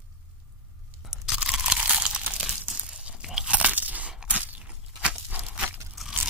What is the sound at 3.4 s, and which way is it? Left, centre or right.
Crunch, right.